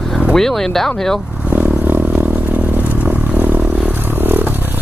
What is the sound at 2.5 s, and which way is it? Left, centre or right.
Vehicle, right.